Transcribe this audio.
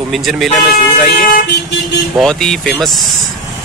तो मिंजर मेला में ज़रूर आइए, बहुत ही फेमस।